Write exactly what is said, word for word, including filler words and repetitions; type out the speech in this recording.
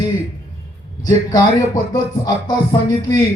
जे कार्यपद्धत आताच सांगितली.